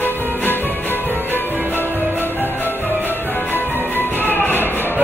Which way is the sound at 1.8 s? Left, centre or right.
Right.